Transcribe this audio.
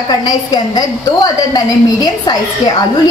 करना है इसके अंदर 2 अदद मैंने मीडियम साइज के आलू।